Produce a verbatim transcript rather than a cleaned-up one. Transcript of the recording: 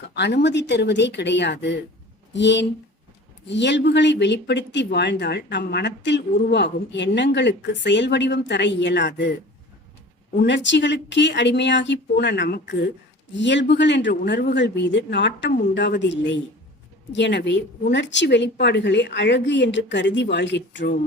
அனுமதி தருவதே கிடையாது. ஏன்? இயல்புகளை வெளிப்படுத்தி வாழ்ந்தால் நம் மனத்தில் உருவாகும் எண்ணங்களுக்கு செயல் வடிவம் தர இயலாது. உணர்ச்சிகளுக்கே அடிமையாகிப் போன நமக்கு இயல்புகள் என்ற உணர்வுகள் மீது நாட்டம் உண்டாவதில்லை. எனவே உணர்ச்சி வெளிப்பாடுகளே அழகு என்று கருதி வாழ்கின்றோம்.